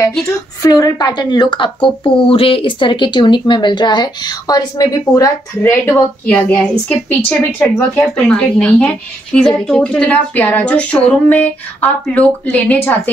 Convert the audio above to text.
ये जो floral pattern look आपको पूरे इस तरह के ट्यूनिक में मिल रहा है और इसमें भी पूरा थ्रेड वर्क किया गया है। इसके पीछे भी थ्रेड वर्क है, प्रिंटेड नहीं है। These are totally प्यारा जो शोरूम में आप लोग लेने जाते।